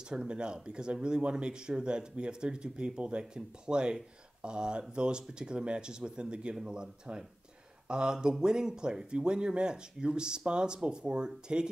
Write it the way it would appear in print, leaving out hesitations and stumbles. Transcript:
Tournament out, because I really want to make sure that we have 32 people that can play those particular matches within the given allotted time. The winning player, if you win your match, you're responsible for taking